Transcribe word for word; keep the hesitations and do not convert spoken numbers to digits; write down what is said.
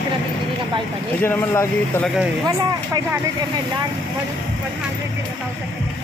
Sila bibili ng vitamin. Diyan naman lagi talaga eh. Wala, five hundred milliliters lang. one hundred to one thousand milliliters.